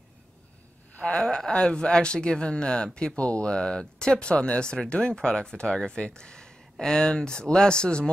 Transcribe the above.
I've actually given people tips on this that are doing product photography, and less is